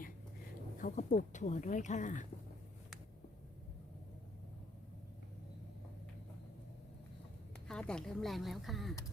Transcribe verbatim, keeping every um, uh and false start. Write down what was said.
เขาก็ปลูกถั่วด้วยค่ะ ค่ะแดดเริ่มแรงแล้วค่ะ